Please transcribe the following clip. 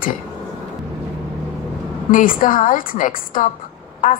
Nächster Halt, next stop.